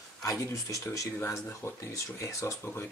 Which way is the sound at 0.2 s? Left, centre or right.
Left.